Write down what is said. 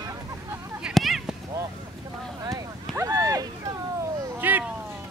Keep.